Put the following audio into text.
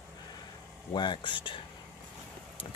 waxed.